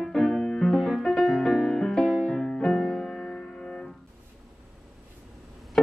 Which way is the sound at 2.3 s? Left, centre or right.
Left.